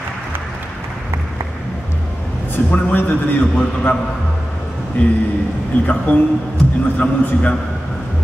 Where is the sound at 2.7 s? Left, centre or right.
Left.